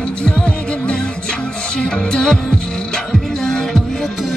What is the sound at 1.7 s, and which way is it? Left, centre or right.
Music, centre.